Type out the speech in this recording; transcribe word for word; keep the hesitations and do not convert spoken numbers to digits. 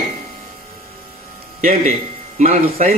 ఏంటి మన సైన్స్.